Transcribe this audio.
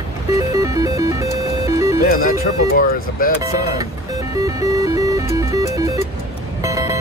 Man, that triple bar is a bad sign.